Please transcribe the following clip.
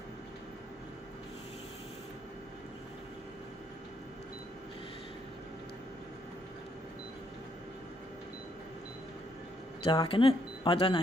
Darken it. I don't know